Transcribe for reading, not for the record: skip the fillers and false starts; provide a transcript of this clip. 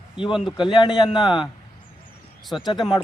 ಈ ಒಂದು ಕಲ್ಯಾಣಿಯನ್ನು ಸ್ವಚ್ಛತೆ.